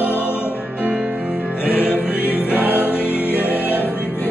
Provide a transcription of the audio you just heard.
Every valley, every